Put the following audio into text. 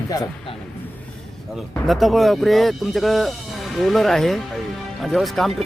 दत्ताभाऊ वाकरे, तुमच्याकडं रोलर आहे. ज्यावेळेस काम.